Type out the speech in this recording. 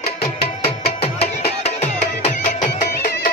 (no speech)